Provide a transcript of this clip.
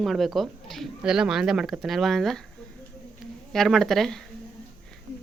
ಮಾಡಬೇಕು ಅದೆಲ್ಲ ಆನಂದ ಮಾಡ್ಕೊತಾನೆ ಅಲ್ವಾ ಆನಂದ? ಯಾರು ಮಾಡ್ತಾರೆ?